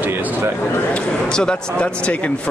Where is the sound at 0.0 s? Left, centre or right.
Right.